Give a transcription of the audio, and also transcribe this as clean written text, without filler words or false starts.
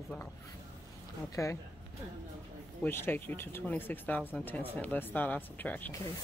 Off. Okay, which takes you to $26.10. Let's start our subtraction. Okay,